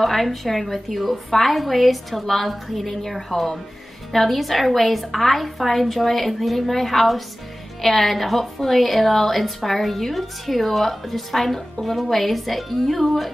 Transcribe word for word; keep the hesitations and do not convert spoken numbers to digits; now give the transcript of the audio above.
I'm sharing with you five ways to love cleaning your home. Now these are ways I find joy in cleaning my house, and hopefully it'll inspire you to just find little ways that you